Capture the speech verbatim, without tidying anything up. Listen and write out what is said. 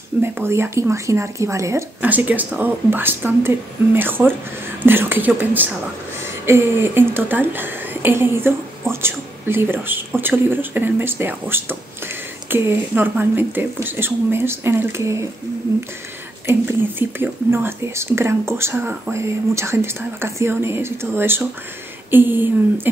Me podía imaginar que iba a leer, así que ha estado bastante mejor de lo que yo pensaba. Eh, en total he leído ocho libros, ocho libros en el mes de agosto, que normalmente pues, es un mes en el que en principio no haces gran cosa, eh, mucha gente está de vacaciones y todo eso, y